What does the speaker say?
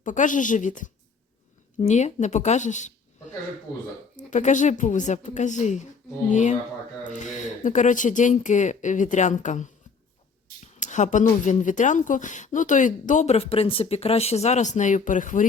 Покажи живіт. Ні, не покажеш? Покажи пузо. Покажи пузо, покажи. Ні. Пузо покажи. Ну, коротше, деньки вітрянка. Хапанув він вітрянку. Ну, то й добре, в принципі, краще зараз нею перехворіти.